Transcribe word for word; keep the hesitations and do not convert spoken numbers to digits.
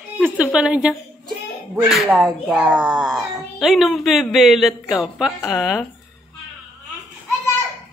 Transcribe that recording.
Gusto pala niya. Bulaga. Ay, nang bebelat ka pa ah.